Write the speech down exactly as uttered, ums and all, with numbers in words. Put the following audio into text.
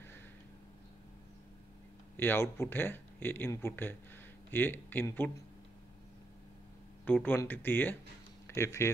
ये आउटपुट है, ये इनपुट है। ये input to twenty दी है, ये फेस।